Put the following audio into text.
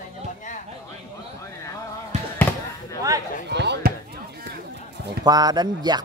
Một pha đánh giặc.